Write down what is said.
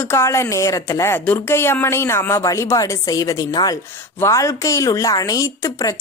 கால நேரத்துல துர்க்கை அம்மனை நாம வழிபாடு செய்வதினால் வாழ்க்கையில் உள்ள அனைத்து